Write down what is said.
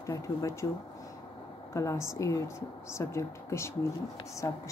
ٹاٹھیو بچو، class 8، subject Kashmiri, سبق۔